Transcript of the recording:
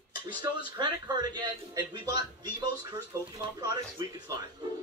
We stole his credit card again. And we bought the most cursed Pokemon products we could find.